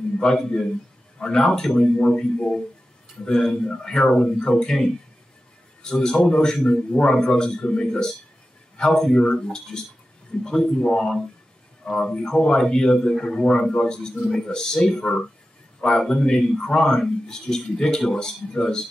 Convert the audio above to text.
And Vicodin are now killing more people than heroin and cocaine. So this whole notion that war on drugs is going to make us healthier is just completely wrong. The whole idea that the war on drugs is going to make us safer by eliminating crime is just ridiculous, because